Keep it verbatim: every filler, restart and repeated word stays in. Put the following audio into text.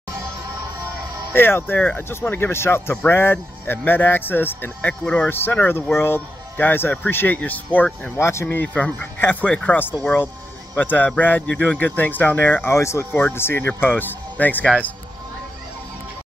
Hey out there, I just want to give a shout to Brad at MedAccess in Ecuador, center of the world. Guys, I appreciate your support and watching me from halfway across the world. But uh, Brad, you're doing good things down there. I always look forward to seeing your posts. Thanks, guys.